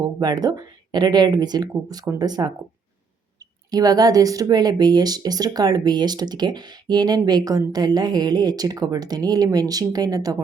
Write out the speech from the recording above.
ಹೋಗಬಾರ್ದು. ಎರಡೆರಡು ವಿಸಿಲ್ ಕೂಗಿಸ್ಕೊಂಡ್ರೆ ಸಾಕು. ಇವಾಗ ಅದು ಹೆಸ್ರುಬೇಳೆ ಹೆಸ್ರು ಕಾಳು ಬೇಯೋಷ್ಟೊತ್ತಿಗೆ ಏನೇನು ಬೇಕು ಅಂತೆಲ್ಲ ಹೇಳಿ ಹೆಚ್ಚಿಟ್ಕೊಬಿಡ್ತೀನಿ. ಇಲ್ಲಿ ಮೆಣಸಿನ್ಕಾಯಿನ.